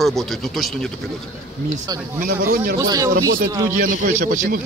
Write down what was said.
Работает, но точно нету предателей. В Минобороне работают люди Януковича. Почему их